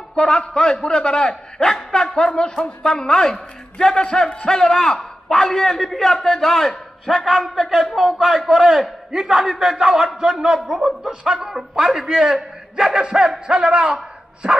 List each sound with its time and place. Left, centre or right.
0.1 s a man's voice: centre
11.3 s a man's voice: centre
13.1 s music: centre